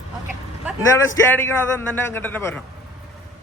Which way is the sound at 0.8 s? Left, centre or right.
Centre.